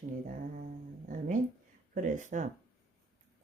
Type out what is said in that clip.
아멘. 그래서.